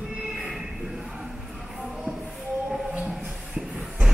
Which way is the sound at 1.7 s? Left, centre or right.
Centre.